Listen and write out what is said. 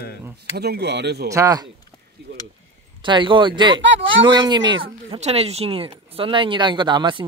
사정교 아래서. 자, 이거 이제 진호 형님이 협찬해주신 썬라인이랑 이거 남았으니까.